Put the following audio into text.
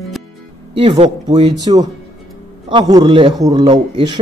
I vawkpui chu a hur leh hur loh i hre.